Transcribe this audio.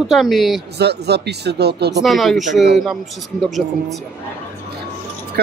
Skrótami Zapisy do plików i znana już tak dalej. nam wszystkim dobrze funkcja. W